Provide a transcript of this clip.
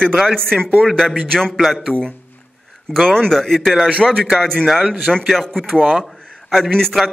Cathédrale Saint-Paul d'Abidjan Plateau. Grande était la joie du cardinal Jean-Pierre Kutwa, administrateur.